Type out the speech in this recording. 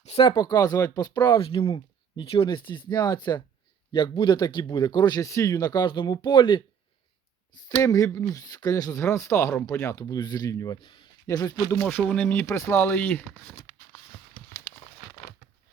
Все показувати по-справжньому, нічого не стісняться. Як буде, так і буде. Коротше, сію на кожному полі. З тим, ну, звісно, з Гранстаром, понятно, буду зрівнювати. Я щось подумав, що вони мені прислали її.